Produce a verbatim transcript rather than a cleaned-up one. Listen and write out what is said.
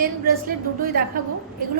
Chain bracelet দুটোই দেখাবো। এগুলো।